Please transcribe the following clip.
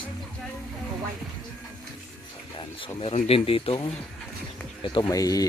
Ayan. So meron din dito. Ito may